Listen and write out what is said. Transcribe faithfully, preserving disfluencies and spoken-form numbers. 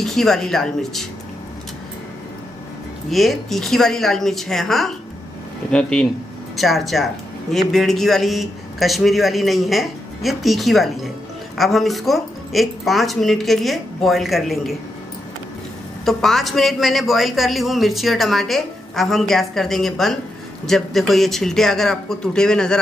तीखी वाली लाल मिर्च, ये तीखी वाली लाल मिर्च है। हाँ, कितना? तीन। चार चार। ये बेड़गी वाली कश्मीरी वाली नहीं है, ये तीखी वाली है। अब हम इसको एक पाँच मिनट के लिए बॉईल कर लेंगे। तो पाँच मिनट मैंने बॉईल कर ली हूँ मिर्ची और टमाटर। अब हम गैस कर देंगे बंद। जब देखो ये छिलटे अगर आपको टूटे हुए नज़र।